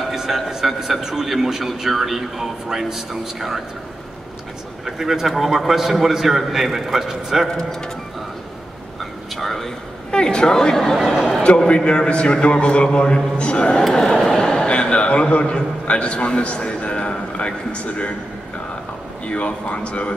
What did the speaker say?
It's a truly emotional journey of Ryan Stone's character. Excellent. I think we have time for one more question. What is your name and question, sir? I'm Charlie. Hey, Charlie. Don't be nervous, you adorable little Morgan. Sorry. And I want to hug you. I just wanted to say that I consider you, Alfonso,